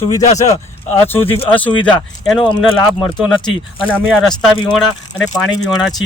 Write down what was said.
સુવિધા છે, અસુવિધા, એનો અમને લાભ મળતો નથી અને અમે આ રસ્તા વિહોણા અને પાણી વિહોણા છીએ.